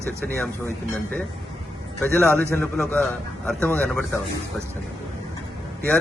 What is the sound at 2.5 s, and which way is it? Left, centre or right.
Speech, centre.